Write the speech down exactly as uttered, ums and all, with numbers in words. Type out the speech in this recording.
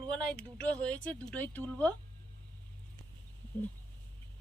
তুলবো না, এই দুটো হয়েছে, দুটোই তুলবো।